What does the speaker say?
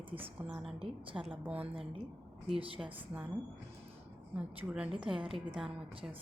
తీసుకున్నానండి. చాలా బాగుందండి, యూజ్ చేస్తున్నాను. చూడండి తయారీ విధానం వచ్చేసి.